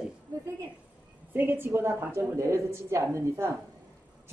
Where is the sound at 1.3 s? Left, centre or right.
Right.